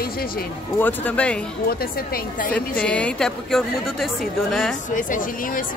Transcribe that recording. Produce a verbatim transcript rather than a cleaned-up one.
G G. O outro também? O outro é setenta, M G. setenta, é porque eu mudo o tecido, né? Isso, esse é de linho, esse